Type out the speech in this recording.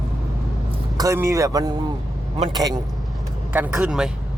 เคยมีแบบมันแข่ง กันขึ้นไหม?